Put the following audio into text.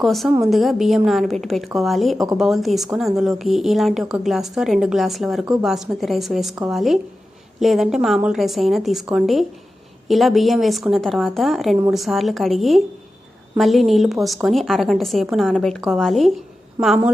కోసం ముందుగా బియ్యం నానబెట్టి పెట్టుకోవాలి. ఒక బౌల్ తీసుకొని అందులోకి ఇలాంటి ఒక గ్లాస్తో 2 గ్లాసుల వరకు బాస్మతి రైస్ వేసుకోవాలి. లేదంటే మామూలు రైస్ అయినా తీసుకోండి. ఇలా బియ్యం వేసుకున్న తర్వాత 2-3 సార్లు కడిగి మళ్ళీ నీళ్లు పోసుకొని అరగంట సేపు నానబెట్టుకోవాలి. మామూలు.